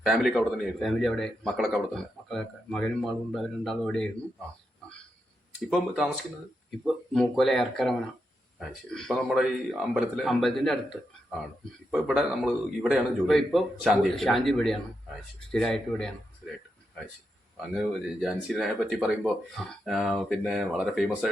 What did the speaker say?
ഫാമിലിയൊക്കെ അവിടെ തന്നെയായിരുന്നു? ഫാമിലി അവിടെ. മക്കളൊക്കെ അവിടെ തന്നെ? മക്കളൊക്കെ, മകനും മകളും ഉണ്ട്, അവർ രണ്ടാളും അവിടെയായിരുന്നു. ഇപ്പം താമസിക്കുന്നത്? ഇപ്പോൾ മൂക്കോല ഏർക്കരമന. ശരി. ഇപ്പൊ നമ്മുടെ ഈ അമ്പലത്തിലെ അമ്പലത്തിന്റെ അടുത്ത്. ആണ്. ഇപ്പൊ ഇവിടെ നമ്മൾ ഇവിടെയാണ് ജോലി. ഇപ്പൊ ശാന്തി. ശാന്തി ഇവിടെയാണ്. ശരി. സ്ഥിരമായിട്ട് ഇവിടെയാണ്. ശരിയായിട്ട്. ശരി. അങ്ങ് ജാൻസിനെ പറ്റി പറയുമ്പോ പിന്നെ വളരെ ഫേമസ്.